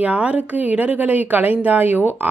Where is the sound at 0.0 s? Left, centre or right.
Right.